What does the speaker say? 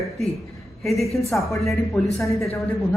व्यक्ती हे देखील सापडले आणि पोलिसांनी त्याच्यामध्ये गुन्हा.